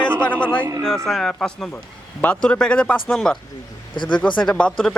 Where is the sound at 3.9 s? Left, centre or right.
Left.